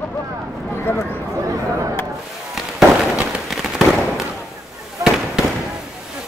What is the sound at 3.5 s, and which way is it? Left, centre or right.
Fireworks, centre.